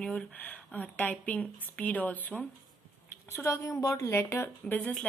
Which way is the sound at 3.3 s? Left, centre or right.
Left.